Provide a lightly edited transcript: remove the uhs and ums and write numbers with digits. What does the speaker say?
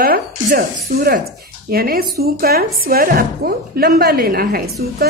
ज, सूरज, यानी सु का स्वर आपको लंबा लेना है, सु का।